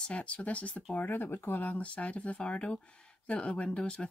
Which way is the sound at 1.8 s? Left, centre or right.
Left.